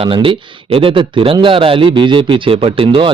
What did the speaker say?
అండి. ఏదైతే తిరంగా rally BJP చేపట్టిందో.